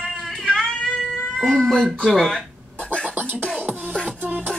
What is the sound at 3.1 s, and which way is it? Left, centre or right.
Beatboxing, right.